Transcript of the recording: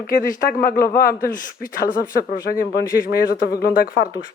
Kiedyś tak maglowałam ten szpital, za przeproszeniem, bo on się śmieje, że to wygląda jak fartuch.